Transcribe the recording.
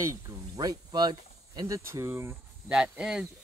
A great bug in the tomb that is